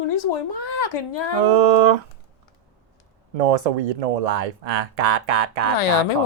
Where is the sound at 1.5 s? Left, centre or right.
Right.